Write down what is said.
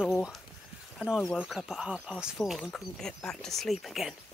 And I woke up at 4:30 and couldn't get back to sleep again.